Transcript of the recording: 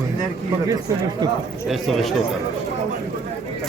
Po 200 sztuka. Jest to sztuka.